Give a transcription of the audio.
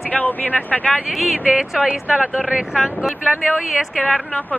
Chicago viene a esta calle y de hecho ahí está la Torre Hancock. El plan de hoy es quedarnos pues